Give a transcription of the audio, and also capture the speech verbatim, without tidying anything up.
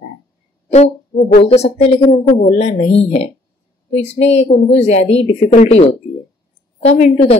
है। तो वो बोल तो सकते हैं लेकिन उनको बोलना नहीं है, तो इसमें एक उनको ज़्यादा डिफिकल्टी होती है। Come into the.